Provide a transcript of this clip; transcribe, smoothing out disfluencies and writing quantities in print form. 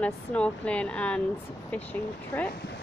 A snorkeling and fishing trip.